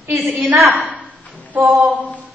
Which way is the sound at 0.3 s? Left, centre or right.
Right.